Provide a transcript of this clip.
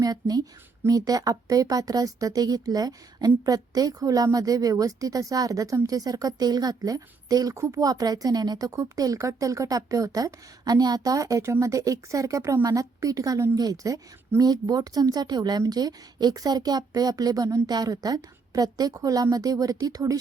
मिळत नाही. मी ते आप्पे पात्र असतं ते घेतलं आहे आणि प्रत्येक होलामध्ये व्यवस्थित असं अर्धा चमचेसारखं तेल घातलं आहे. तेल खूप वापरायचं नाही, नाही तर खूप तेलकट तेलकट आप्पे होतात. आणि आता याच्यामध्ये एकसारख्या प्रमाणात पीठ घालून घ्यायचं आहे. मी एक बोट चमचा ठेवला आहे, म्हणजे एकसारखे आप्पे आपले बनवून तयार होतात. प्रत्येक होलामध्ये वरती थोडी.